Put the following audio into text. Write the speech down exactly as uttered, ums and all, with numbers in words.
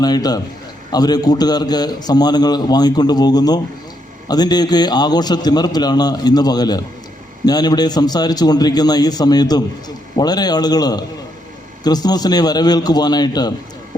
ആയിട്ട് അവരെ കൂട്ടുകാർക്ക് സമ്മാനങ്ങൾ വാങ്ങിക്കൊണ്ട് പോകുന്നു. അതിന്റെയൊക്കെ ആഘോഷ തിമിർപ്പിലാണ് ഇന്ന് പകല്. ഞാനിവിടെ സംസാരിച്ചു കൊണ്ടിരിക്കുന്ന ഈ സമയത്തും വളരെ ആളുകൾ ക്രിസ്മസിനെ വരവേൽക്കുവാനായിട്ട്.